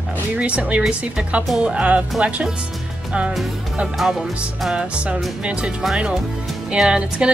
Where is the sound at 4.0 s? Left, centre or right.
Centre.